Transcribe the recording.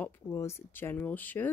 Was General Chou.